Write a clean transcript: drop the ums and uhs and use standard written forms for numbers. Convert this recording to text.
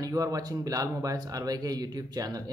You are watching Bilal Mobiles RYK YouTube channel.